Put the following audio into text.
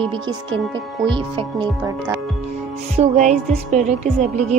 Baby की skin पे कोई इफेक्ट नहीं पड़ता। So guys, this product is applicable।